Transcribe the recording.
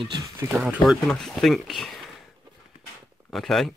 Need to figure out how to open, I think. Okay.